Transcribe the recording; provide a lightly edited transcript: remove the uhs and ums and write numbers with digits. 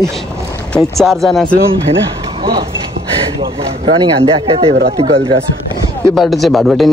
हामी चारजना छौँ होइन, रनिङ हान्दै आएको थिएँ, त्यही भएर अति गलिरहेको छु। यो बाटो चाहिँ भाटभटेनी।